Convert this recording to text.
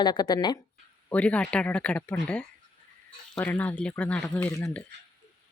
അതൊക്കെ തന്നെ. ഒരു കാട്ടാടവിടെ കിടപ്പുണ്ട്. ഒരെണ്ണം അതിലെ കൂടെ നടന്നു വരുന്നുണ്ട്.